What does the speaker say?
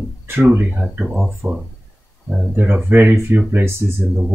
Truly had to offer. There are very few places in the